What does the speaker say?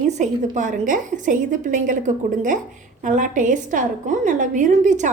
செய்து பாருங்கள். செய்து பிள்ளைங்களுக்கு கொடுங்க. நல்லா டேஸ்ட்டாக இருக்கும். நல்லா விரும்பி.